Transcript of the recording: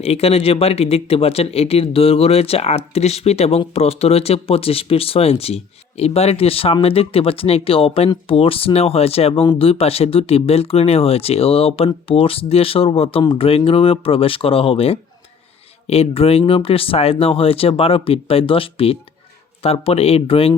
এখানে যে বাড়িটি দেখতে পাচ্ছেন, এটির দৈর্ঘ্য রয়েছে 38 ফিট এবং প্রস্থ রয়েছে 25 ফিট 6 ইঞ্চি। এই বাড়িটির সামনে দেখতে পাচ্ছেন একটি ওপেন পোর্চ নেওয়া হয়েছে এবং দুই পাশে দুটি বেলকনি নেওয়া হয়েছে। ওই ওপেন পোর্চ দিয়ে সর্বপ্রথম ড্রয়িং রুমে প্রবেশ করা হবে। এই ড্রয়িং রুমটির সাইজ নেওয়া হয়েছে 12 feet by 10 fit. তারপর এই ড্রয়িং